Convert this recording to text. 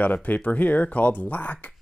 Got a paper here called Lack.